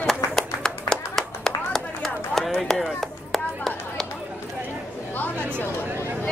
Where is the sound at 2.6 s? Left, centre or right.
Centre.